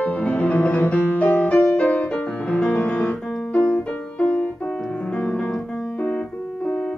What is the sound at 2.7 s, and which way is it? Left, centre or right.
Music, left.